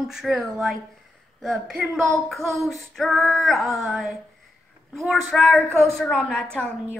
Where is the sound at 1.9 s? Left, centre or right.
Centre.